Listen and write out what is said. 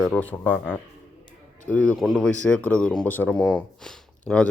ரூபா சொன்னாங்க. சரி, இதை கொண்டு போய் சேர்க்குறது ரொம்ப சிரமம்.